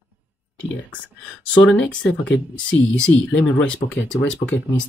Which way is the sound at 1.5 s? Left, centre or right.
Left.